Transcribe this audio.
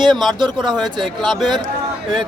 মারধর করা হয়েছে। ক্লাবের।